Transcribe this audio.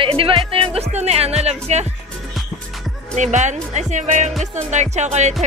Eh, di ba ito yung gusto ni ano, loves ka? Ni Van? Ay, sino ba yung gusto ng dark chocolate?